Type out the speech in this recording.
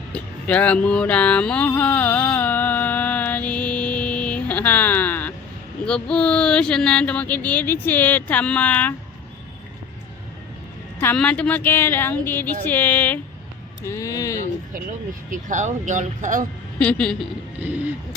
রাম রাম হরে। হ্যাঁ গপু সোনা তোমাকে দিয়ে দিচ্ছে ঠাম্মা, ঠাম্মা তোমাকে রং দিয়ে দিচ্ছে। খেলো, মিষ্টি খাও, জল খাও।